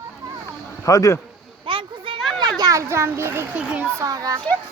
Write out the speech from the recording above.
Hadi. Ben kuzenimle geleceğim bir iki gün sonra.